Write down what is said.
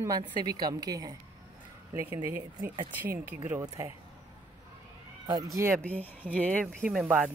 Month से भी कम के हैं, लेकिन देखिए इतनी अच्छी इनकी ग्रोथ है। और ये अभी ये भी मैं बाद।